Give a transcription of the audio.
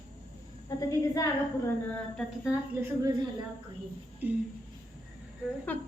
आता तिथे जागा पुराणा, आता तिथं आतलं सगळं झालं अख्खं हे.